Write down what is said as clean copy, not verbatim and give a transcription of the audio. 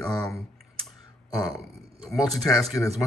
Multitasking as much.